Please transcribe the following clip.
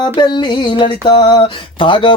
Belly లలిత. తాగ.